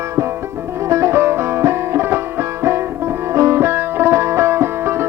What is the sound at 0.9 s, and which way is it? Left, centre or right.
Music, right.